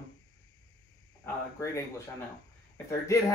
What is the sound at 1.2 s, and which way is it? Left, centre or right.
Speech, centre.